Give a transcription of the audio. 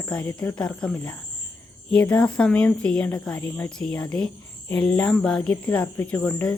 കാര്യത്തിൽ തർക്കമില്ല. യഥാസമയം ചെയ്യേണ്ട കാര്യങ്ങൾ ചെയ്യാതെ എല്ലാം ഭാഗ്യത്തിൽ അർപ്പിച്ചുകൊണ്ട്.